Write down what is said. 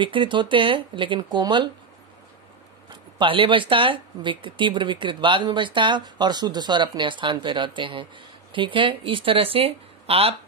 विकृत होते हैं, लेकिन कोमल पहले बजता है, तीव्र विकृत बाद में बजता है और शुद्ध स्वर अपने स्थान पर रहते हैं। ठीक है, इस तरह से आप।